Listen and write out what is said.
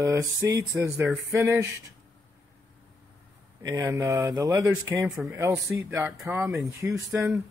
The seats as they're finished. And the leathers came from lseat.com in Houston.